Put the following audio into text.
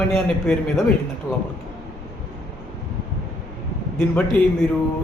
అనే పేరు మీద వెళ్ళిందంట లోపలికి. దీన్ని బట్టి మీరు